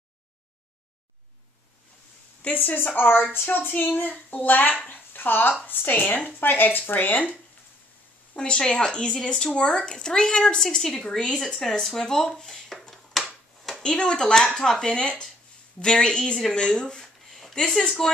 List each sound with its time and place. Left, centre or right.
2.5 s speech: left
4.8 s a sound: left
5.9 s speech: left
6.4 s speech: left
8.4 s speech: left
11.1 s speech: left
11.3 s speech: centre
12.4 s a sound: centre
13.8 s speech: centre